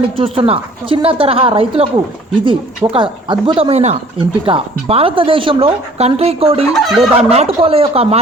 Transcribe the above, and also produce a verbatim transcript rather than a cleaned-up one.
చూస్తున్న చిన్న తరహా రైతులకు ఇది ఒక అద్భుతమైన ఎంపిక. భారతదేశంలో కంట్రీ కోడి లేదా నాటుకోళ్ళ యొక్క.